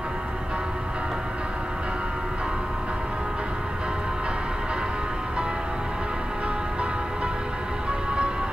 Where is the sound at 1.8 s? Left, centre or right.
Centre.